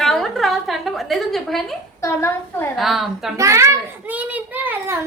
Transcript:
అవునరా, తొండ. నిజం చెప్పు కానీ. తొండ ముక్కలేరా? తొండ ముక్కలే. నేను ఇద్దరు వెళ్దాం.